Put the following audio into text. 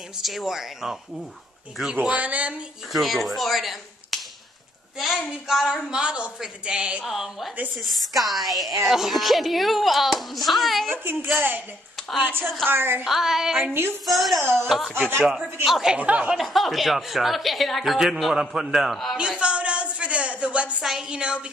Name's Jay Warren. Oh, ooh. Google If you want him, you Google can't afford him. Then we've got our model for the day. What? This is Sky, and Oh, can you, she's hi. looking good. Hi. We took our new photos. That's a good shot. Perfect. Okay, no, okay. Good job, Sky. Okay, You're getting what I'm putting down. New photos for the website, you know.